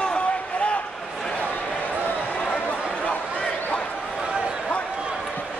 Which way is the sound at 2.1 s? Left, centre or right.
Left.